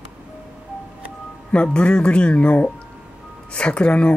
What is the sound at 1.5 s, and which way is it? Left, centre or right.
Speech, left.